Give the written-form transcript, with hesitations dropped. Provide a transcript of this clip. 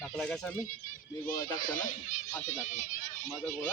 टाकला कसा मी? मी गोळा टाकताना असा टाकला माझा गोळा.